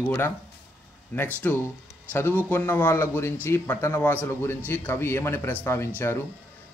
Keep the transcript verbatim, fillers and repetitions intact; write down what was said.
కూడా. నెక్స్ట్ చదువుకున్న వాళ్ళ గురించి, పట్టణవాసుల గురించి కవి ఏమని ప్రస్తావించారు?